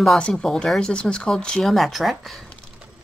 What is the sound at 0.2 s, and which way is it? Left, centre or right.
Speech, centre.